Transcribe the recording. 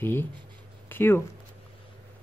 P Q.